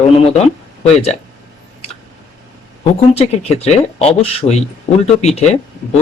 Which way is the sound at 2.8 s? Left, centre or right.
Left.